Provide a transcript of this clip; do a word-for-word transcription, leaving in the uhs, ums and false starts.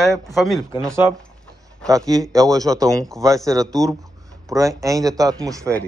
É, família, para quem não sabe, está aqui, é o E J um, que vai ser a turbo, porém ainda está atmosférico.